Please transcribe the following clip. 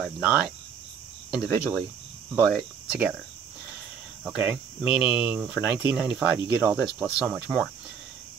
Not individually, but together. Okay? Meaning for $19.95, you get all this plus so much more.